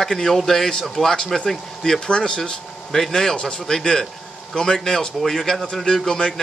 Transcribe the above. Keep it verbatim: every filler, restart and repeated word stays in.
Back in the old days of blacksmithing, the apprentices made nails. That's what they did. Go make nails, boy. You got nothing to do, go make nails.